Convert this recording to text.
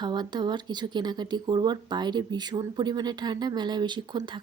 খাবার দাবার কিছু কেনাকাটি করবো। আর বাইরে ভীষণ পরিমাণে ঠান্ডা, মেলায় বেশিক্ষণ থাকা।